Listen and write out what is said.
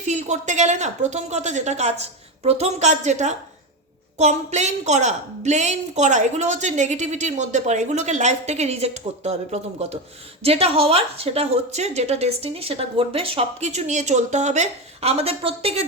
Feel করতে গেলে না, প্রথম কথা যেটা কাজ, প্রথম কাজ যেটা, কমপ্লেন করা, ব্লেম করা, এগুলো হচ্ছে নেগেটিভিটির মধ্যে পড়ে। এগুলোকে লাইফ থেকে রিজেক্ট করতে হবে প্রথম কথা। যেটা হওয়ার সেটা হচ্ছে, যেটা ডেস্টিনি সেটা ঘটবে, সব কিছু নিয়ে চলতে হবে আমাদের প্রত্যেকের।